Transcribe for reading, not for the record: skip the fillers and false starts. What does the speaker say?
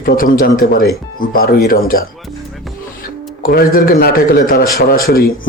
প্রথম জানতে পারে 12ই রমজান। কুরাইশদেরকে না ঠেকালে তারা সরাসরি